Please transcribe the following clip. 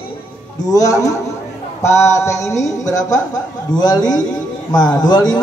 24. Yang ini berapa? 25. 25.